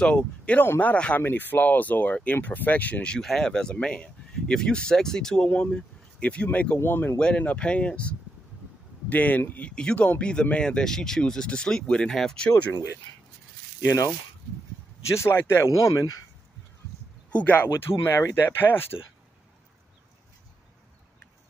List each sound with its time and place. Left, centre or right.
0.0 s speech: centre
5.5 s speech: left
6.8 s speech: left
7.2 s speech: centre
13.8 s speech: left
15.1 s speech: left
15.9 s speech: left
17.3 s speech: left